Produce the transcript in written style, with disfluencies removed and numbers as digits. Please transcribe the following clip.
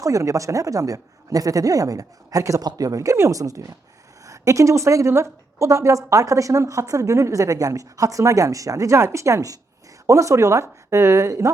Koyuyorum diyor. Başka ne yapacağım diyor. Nefret ediyor ya böyle. Herkese patlıyor böyle. Görmüyor musunuz diyor ya. İkinci ustaya gidiyorlar. O da biraz arkadaşının hatır gönül üzere gelmiş. Hatırına gelmiş yani. Rica etmiş gelmiş. Ona soruyorlar. Ne